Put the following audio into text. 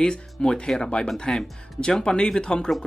1 TB បន្ថែមអញ្ចឹងប៉ានេះវាធំគ្រប់។